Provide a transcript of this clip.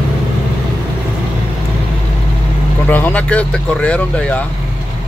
Con razón aquellos te corrieron de allá.